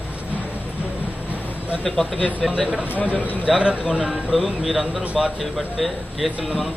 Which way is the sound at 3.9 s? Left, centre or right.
Centre.